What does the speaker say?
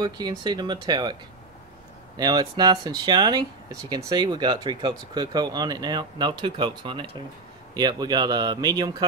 You can see the metallic. Now it's nice and shiny. As you can see, we got 3 coats of Clearcoat on it now. No, 2 coats on it. Yep, we got a medium coat.